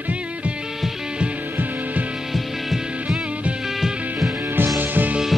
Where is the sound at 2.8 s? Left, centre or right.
Right.